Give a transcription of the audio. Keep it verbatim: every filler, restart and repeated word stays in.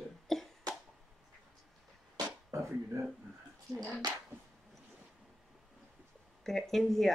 I figured that. Yeah. They're in here.